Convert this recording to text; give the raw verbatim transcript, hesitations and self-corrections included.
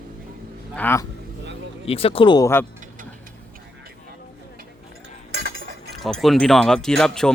เอา อีกสักครู่ครับ ขอบคุณพี่น้องครับที่รับชม